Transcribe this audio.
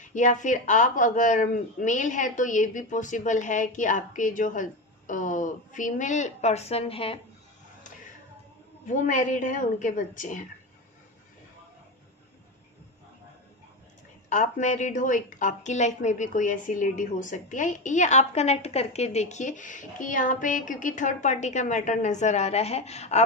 या फिर आप अगर मेल है तो ये भी पॉसिबल है कि आपके जो फीमेल पर्सन है वो मैरिड है, उनके बच्चे हैं। आप मैरिड हो, एक आपकी लाइफ में भी कोई ऐसी लेडी हो सकती है। ये आप कनेक्ट करके देखिए कि यहाँ पे क्योंकि थर्ड पार्टी का मैटर नज़र आ रहा है, आप।